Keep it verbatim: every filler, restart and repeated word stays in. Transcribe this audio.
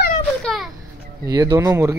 ये दोनों मुर्गी।